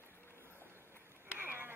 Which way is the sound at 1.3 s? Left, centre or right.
Right.